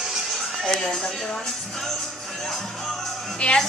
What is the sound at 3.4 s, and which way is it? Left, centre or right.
Speech, left.